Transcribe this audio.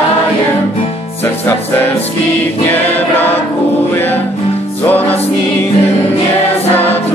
Serc harcerskich nie brakuje, zło nas nigdy nie.